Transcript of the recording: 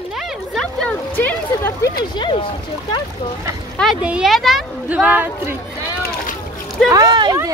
Ne, zato čini se da ti ne želiš ići, jel tako? Ajde, 1, 2, 3. Ajde.